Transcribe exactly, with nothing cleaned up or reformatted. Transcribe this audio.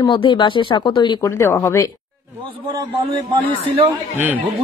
মধ্যেই বাঁশের সাঁকো তৈরি করে দেওয়া হবে। দশ বড় বালু বালি ছিল।